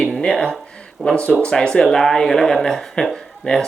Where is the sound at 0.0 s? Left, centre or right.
Centre.